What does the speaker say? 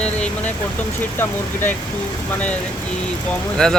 এই মানে প্রথম শিটটা মুরগিটা একটু মানে কম হয়েছে।